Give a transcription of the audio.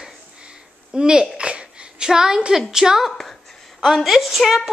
Nick trying to jump on this trampoline.